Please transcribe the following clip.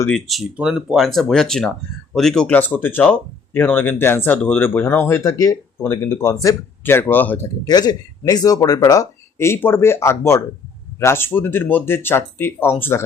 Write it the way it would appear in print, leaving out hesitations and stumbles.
দিচ্ছি, তোমাদের কিন্তু অ্যান্সার বোঝাচ্ছি না। যদি কেউ ক্লাস করতে চাও, এখানে তোমাদের কিন্তু অ্যান্সার ধরে ধরে বোঝানো হয়ে থাকে, তোমাদের কিন্তু কনসেপ্ট ক্লিয়ার করা হয়ে থাকে, ঠিক আছে? নেক্সট দেখো পরের প্যারা। এই পর্বে আকবর রাজপুত নীতির মধ্যে চারটি অংশ দেখা।